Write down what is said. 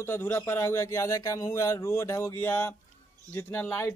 तो अधूरा पड़ा हुआ है कि आधा काम हुआ, रोड हो गया, जितना लाइट।